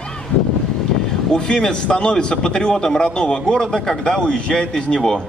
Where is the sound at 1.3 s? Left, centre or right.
Centre.